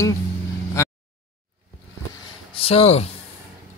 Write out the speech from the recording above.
So.